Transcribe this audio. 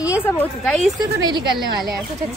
ये सब हो चुका है, इससे तो नहीं निकलने वाले हैं कुछ।